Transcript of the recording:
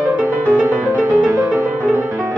(no speech)